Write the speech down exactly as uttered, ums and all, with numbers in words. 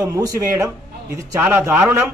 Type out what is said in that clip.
మూసివేయడం ఇది చాలా దారుణం.